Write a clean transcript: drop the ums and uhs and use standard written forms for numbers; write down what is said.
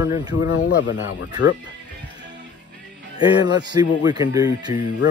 Turned into an 11-hour trip. And let's see what we can do to